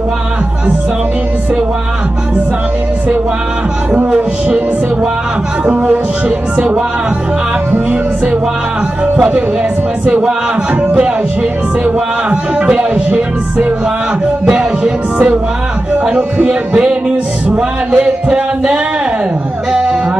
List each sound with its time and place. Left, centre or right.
3.9 s speech: right
5.7 s speech: right
10.0 s speech: right
11.8 s speech: right
17.5 s music: centre